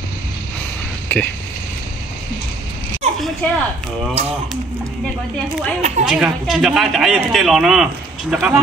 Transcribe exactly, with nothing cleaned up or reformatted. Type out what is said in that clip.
Ok. Ờ. Chính là chính là cái cái cái lò nó, chính là.